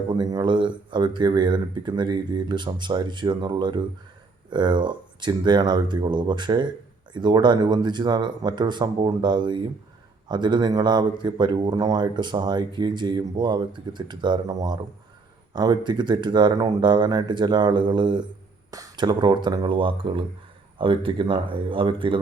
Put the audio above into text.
നിങ്ങൾ ആ വ്യക്തിയെ വേദനിപ്പിക്കുന്ന രീതിയിൽ സംസാരിച്ചു എന്നുള്ളൊരു ചിന്തയാണ് ആ വ്യക്തിക്കുള്ളത്. പക്ഷേ ഇതോടനുബന്ധിച്ച് മറ്റൊരു സംഭവം ഉണ്ടാകുകയും അതിൽ നിങ്ങളാ വ്യക്തിയെ പരിപൂർണമായിട്ട് സഹായിക്കുകയും ചെയ്യുമ്പോൾ ആ വ്യക്തിക്ക് തെറ്റിദ്ധാരണ മാറും. ആ വ്യക്തിക്ക് തെറ്റിദ്ധാരണ ഉണ്ടാകാനായിട്ട് ചില ആളുകൾ, ചില പ്രവർത്തനങ്ങൾ, വാക്കുകൾ ആ വ്യക്തിയിൽ.